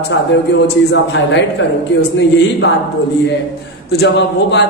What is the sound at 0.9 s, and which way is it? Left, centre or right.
Speech, left.